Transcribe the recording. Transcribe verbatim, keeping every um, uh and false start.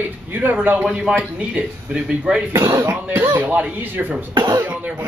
You never know when you might need it, but it'd be great if you put it on there. It'd be a lot easier if it was already on there.